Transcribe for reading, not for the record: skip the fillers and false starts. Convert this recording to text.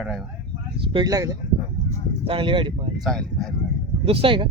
Driver. Speed लागले, चांगली गाडी पळाली. चांगली बाहेर. दुसरा आहे का?